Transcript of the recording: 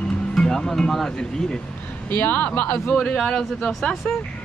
Ja, maar normaal is er vier, hè. Ja, maar vorig jaar was het al zes, hè?